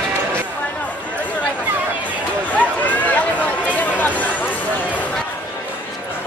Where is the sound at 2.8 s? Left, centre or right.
Left.